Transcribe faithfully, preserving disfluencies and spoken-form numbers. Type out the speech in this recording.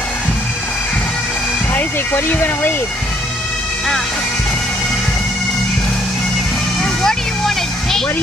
Isaac, what are you gonna leave? Uh, or what do you want to take? What do